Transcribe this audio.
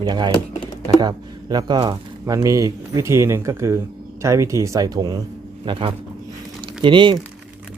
ยังไงนะครับ แล้วก็มันมีอีกวิธีหนึ่งก็คือใช้วิธีใส่ถุงนะครับ ทีนี้